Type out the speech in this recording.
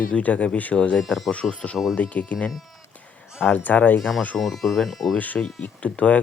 2 টাকা বেশি হয়ে যায়, তারপর সুস্থ সবল দেখে কিনেন। আর যারা এই খামার সংগ্রহ করবেন অবশ্যই একটু দয়া।